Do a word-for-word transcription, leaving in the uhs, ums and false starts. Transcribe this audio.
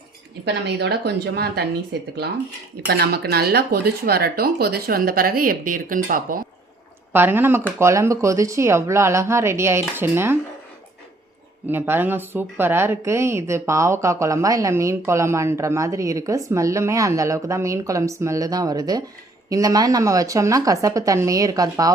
இப்போ நம்ம இதோட கொஞ்சமாக தண்ணி சேர்த்துக்கலாம். இப்போ நமக்கு நல்லா கொதிச்சு வரட்டும். கொதிச்சு வந்த பிறகு எப்படி இருக்குன்னு பார்ப்போம். பாருங்கள், நமக்கு குழம்பு கொதிச்சு எவ்வளோ அழகாக ரெடி ஆயிடுச்சுன்னு. இங்கே பாருங்கள், சூப்பராக இருக்குது. இது பாவக்காய் குழம்பா இல்லை மீன் குழம்பான்ற மாதிரி இருக்குது. ஸ்மெல்லுமே அந்த அளவுக்கு தான் மீன் குழம்பு ஸ்மெல்லு தான் வருது. இந்த மாதிரி நம்ம வச்சோம்னா கசப்பு தன்மையே இருக்காது. பாவ.